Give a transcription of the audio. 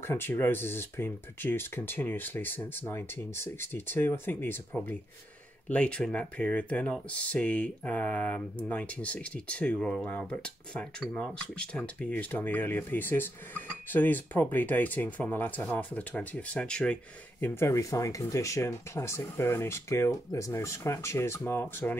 Country Roses has been produced continuously since 1962. I think these are probably later in that period. They're not C 1962 Royal Albert factory marks, which tend to be used on the earlier pieces. So these are probably dating from the latter half of the 20th century, in very fine condition, classic burnished gilt. There's no scratches, marks or